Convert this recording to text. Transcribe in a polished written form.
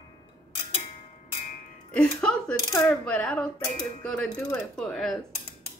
It's supposed to turn, but I don't think it's gonna do it for us.